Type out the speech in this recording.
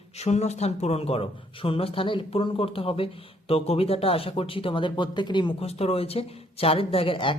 শূন্যস্থান পূরণ করো, শূন্যস্থানে পূরণ করতে হবে। তো কবিতাটা আশা করছি তোমাদের প্রত্যেকেরই মুখস্থ রয়েছে। চারের দাগের 1।